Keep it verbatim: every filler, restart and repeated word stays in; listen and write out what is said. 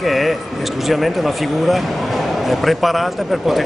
Che è esclusivamente una figura preparata per poter